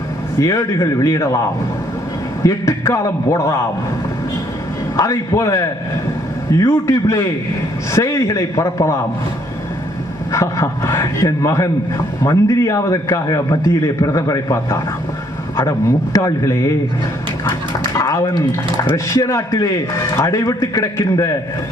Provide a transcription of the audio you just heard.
ஏடுகள் வெளியிடலாம், எட்டுக்காலம் போடலாம், அதை போல யூடியூப்லே செய்திகளை பரப்பலாம். என் மகன் மந்திரியாவதற்காக மத்தியிலே பிரதமரை பார்த்தானாம். அட முட்டாள்களே, அவன் ரஷ்ய நாட்டிலே அடைபட்டு கிடக்கின்ற